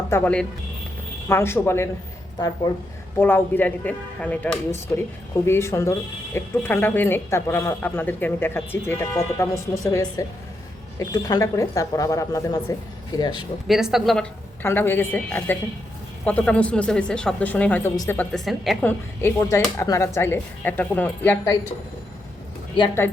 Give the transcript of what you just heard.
বলেন, মাংস বলেন, তারপর পোলাও বিরিয়ানিতে আমি এটা ইউজ করি। খুবই সুন্দর। একটু ঠান্ডা হয়ে নিক, তারপর আপনাদেরকে আমি দেখাচ্ছি যে এটা কতটা মুসমুসে হয়েছে। একটু ঠান্ডা করে তারপর আবার আপনাদের মাঝে ফিরে আসবো। বেরেস্তাগুলো আবার ঠান্ডা হয়ে গেছে, আর দেখেন কতটা মুসমুসে হয়েছে, শব্দ শুনে হয়তো বুঝতে পারতেছেন। এখন এই পর্যায়ে আপনারা চাইলে একটা কোনো এয়ারটাইট।